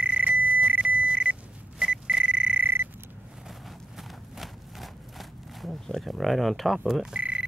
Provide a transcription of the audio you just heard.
Looks like I'm right on top of it.